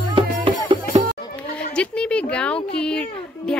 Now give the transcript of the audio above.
जितनी भी गांव की।